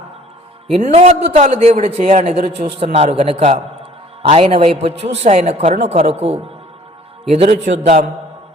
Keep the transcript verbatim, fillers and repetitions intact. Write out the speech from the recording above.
ఎన్నో అద్భుతాలు దేవుడు చేయాలని ఎదురు చూస్తున్నారు గనుక ఆయన వైపు చూసి ఆయన కరుణ కొరకు ఎదురు చూద్దాం.